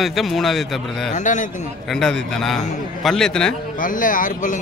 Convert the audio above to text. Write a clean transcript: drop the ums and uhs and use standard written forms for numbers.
மூணாவது ஈத்தா பிரதர்? ரெண்டாவது. ரெண்டாவது தானா? பல்லு எத்தனை? பல்லு 6 பல்லுங்க.